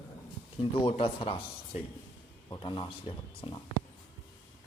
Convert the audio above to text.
কিন্তু ওটা স্যার আসছেই, ওটা না আসলে হচ্ছে না।